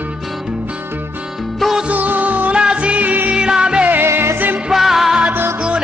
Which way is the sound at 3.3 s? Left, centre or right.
Right.